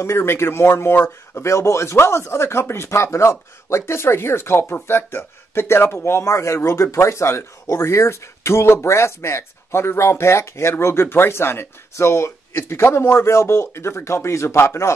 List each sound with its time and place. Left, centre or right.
0.0 s speech: left
1.5 s speech: left